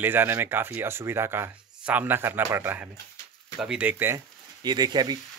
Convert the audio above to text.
ले जाने में काफ़ी असुविधा का सामना करना पड़ रहा है हमें। तो अभी देखते हैं, ये देखिए अभी।